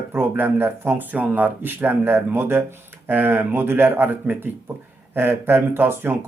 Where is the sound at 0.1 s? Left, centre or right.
Right.